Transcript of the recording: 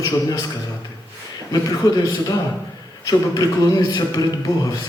Хочу одне сказати. Ми приходимо сюди, щоб преклонитися перед Богом.